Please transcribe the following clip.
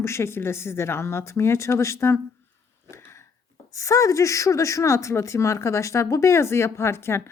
Bu şekilde sizlere anlatmaya çalıştım. Sadece şurada şunu hatırlatayım arkadaşlar. Bu beyazı yaparken.